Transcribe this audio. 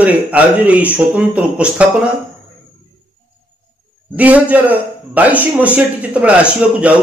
ଆଜିର ଏହି ସ୍ୱତନ୍ତ୍ର ଉପସ୍ଥାପନା। 2022 ମସିହାଟି ଯେତେବେଳେ ଆସିବାକୁ ଯାଉ।